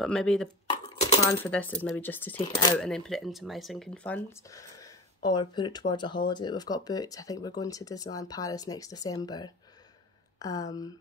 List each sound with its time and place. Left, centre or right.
0.0 s speech: centre
0.7 s a sound: left
1.2 s speech: centre